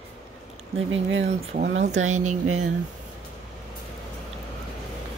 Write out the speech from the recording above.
Living room, formal dining room.